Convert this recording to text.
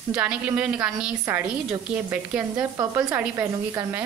जाने के लिए मुझे निकालनी है एक साड़ी जो कि है बेड के अंदर। पर्पल साड़ी पहनूंगी कल मैं।